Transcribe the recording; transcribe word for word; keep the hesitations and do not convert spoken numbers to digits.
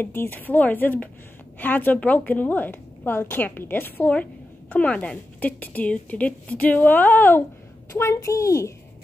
These floors. This has a broken wood. Well, it can't be this floor. Come on then. Do, do, do, do, do, do. Oh, twenty.